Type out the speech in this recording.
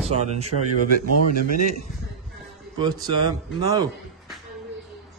Side and show you a bit more in a minute. But no.